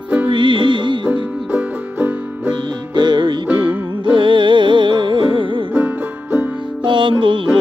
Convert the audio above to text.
3. We buried him there on the